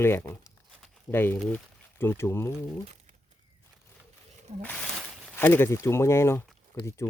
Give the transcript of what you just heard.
แรก ได้จุ่มๆ อู้ อันนี้ก็สิจุ่มบ่ใหญ่เนาะ ก็สิจุ่ม